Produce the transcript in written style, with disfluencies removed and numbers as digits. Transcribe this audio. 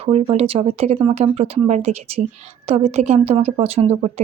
ফুল বলে, যবে থেকে তোমাকে আমি প্রথমবার দেখেছি তবে থেকে আমি তোমাকে পছন্দ করতে।